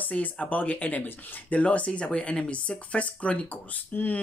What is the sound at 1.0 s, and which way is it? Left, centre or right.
Speech, left.